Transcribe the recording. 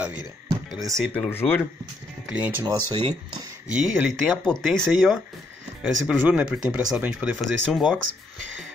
Maravilha. Agradecer pelo Júlio, um cliente nosso aí. E ele tem a potência aí, ó. Agradecer pelo Júlio, né, por ter emprestado pra gente poder fazer esse unboxing.